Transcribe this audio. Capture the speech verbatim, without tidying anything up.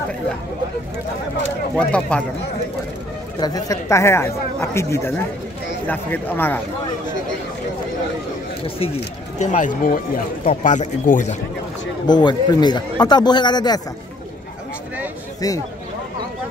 Boa topada, né? trezentos e setenta reais a pedida, né? Na Feira do Amarado. Deixa eu seguir. Tem mais boa e topada e gorda. Boa, de primeira. Quanto tá a borregada dessa? Uns três. Sim.